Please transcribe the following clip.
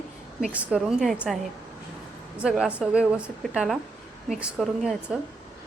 Mix करून घ्यायचं आहे. सगळं असं व्यवस्थित पिठाला मिक्स करून घ्यायचं.